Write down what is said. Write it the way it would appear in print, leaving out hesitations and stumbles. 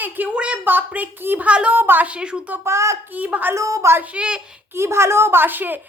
ওরে বাপরে, কি ভালোবাসে সুতপা, কি ভালোবাসে, কি ভালোবাসে।